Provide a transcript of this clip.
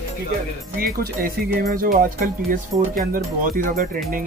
ठीक है, ये कुछ ऐसी गेम है जो आजकल PS4 के अंदर बहुत ही ज़्यादा ट्रेंडिंग।